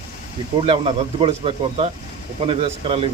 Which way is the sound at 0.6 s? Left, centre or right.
Right.